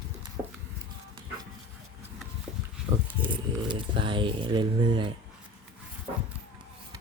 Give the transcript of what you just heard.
โอเค ใส่เรื่อยๆ